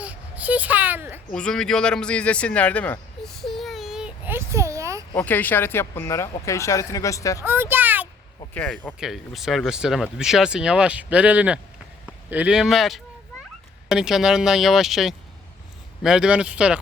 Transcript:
Şişem. Uzun videolarımızı izlesinler, değil mi? Şeye. Okey işareti yap bunlara. Okey işaretini göster. Okey. Okey, okey. Bu sefer gösteremedi. Düşersin yavaş. Ver elini. Elini ver. Kenarından yavaşça in. Merdiveni tutarak.